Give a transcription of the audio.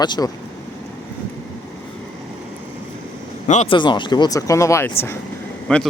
Бачили? Ну, це знову ж таки вулиця Коновальця. Ми тут.